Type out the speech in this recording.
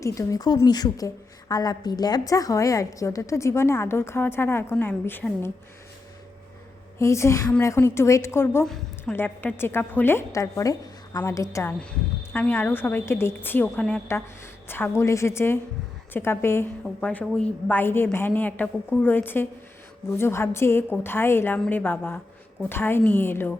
তুমি খুব মিশুকে আলাপি ল্যাব যা হয় আর কি, ওদের তো জীবনে আদর খাওয়া ছাড়া আর কোনো অ্যাম্বিশন নেই। এই যে আমরা এখন একটু ওয়েট করব, ল্যাবটার চেক আপ হলে তারপরে আমাদের টার্ন। আমি আরও সবাইকে দেখছি, ওখানে একটা ছাগল এসেছে চেক আপে, ওপাশে ওই বাইরে ভ্যানে একটা কুকুর রয়েছে। রোজও ভাবছে এ কোথায় এলাম রে বাবা, কোথায় নিয়ে এলো।